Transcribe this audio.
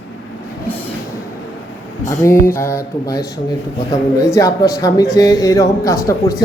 আমি একটু মায়ের সঙ্গে একটু কথা বলবো। এই যে আপনার স্বামী যে এইরকম কাজটা করছে,